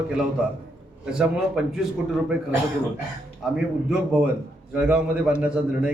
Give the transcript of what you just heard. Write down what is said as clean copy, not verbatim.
केला होता. त्याच्यामुळं 25 कोटी रुपये खर्च करून आम्ही उद्योग भवन जळगावमध्ये बांधण्याचा निर्णय.